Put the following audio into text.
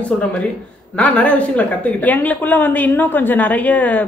சொல்ற மாதிரி நான் நிறைய விஷயங்களை கத்துக்கிட்டேன். எங்களுக்குள்ள வந்து இன்னும் கொஞ்சம் நிறைய.